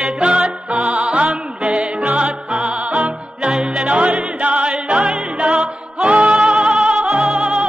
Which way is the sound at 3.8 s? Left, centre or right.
Right.